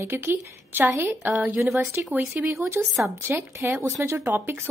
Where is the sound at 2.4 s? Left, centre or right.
Right.